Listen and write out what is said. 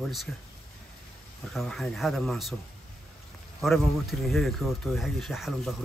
Booliska. Marka waxaan hada maanso hore baan u tirin heeganka hortooy, ha yeeshee xalun baa.